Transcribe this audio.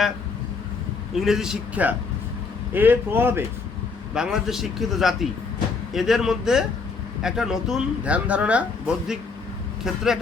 ইংরেজি শিক্ষা, এর প্রভাবে বাংলাদেশের শিক্ষিত জাতি, এদের মধ্যে একটা নতুন ধ্যান ধারণা, বৌদ্ধিক ক্ষেত্রে।